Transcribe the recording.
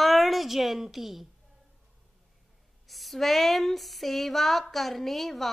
जयंती। स्वयं सेवा करने।